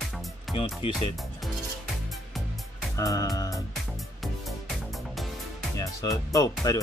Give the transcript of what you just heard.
You won't use it. Yeah, so, oh, by the way,